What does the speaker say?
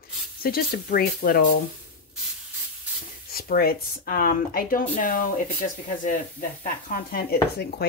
So just a brief little spritz. I don't know if it's just because of the fat content, it isn't quite